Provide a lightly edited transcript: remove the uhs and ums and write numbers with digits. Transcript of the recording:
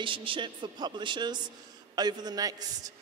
Relationship for publishers over the next